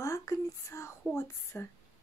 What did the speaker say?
Лакомиться охотца.